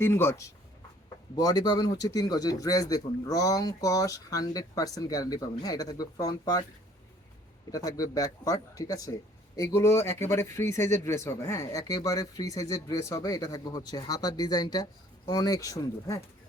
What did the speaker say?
3 গজ বডি পাবেন হচ্ছে 3 গজ। ড্রেস দেখুন, রং কস 100% গ্যারান্টি পাবেন। হ্যাঁ, এটা থাকবে ফ্রন্ট পার্ট, এটা থাকবে ব্যাক পার্ট, ঠিক আছে? এগুলো একেবারে ফ্রি সাইজের ড্রেস হবে। হ্যাঁ, একেবারে ফ্রি সাইজের ড্রেস হবে। এটা থাকবে হচ্ছে হাতার ডিজাইনটা অনেক সুন্দর। হ্যাঁ।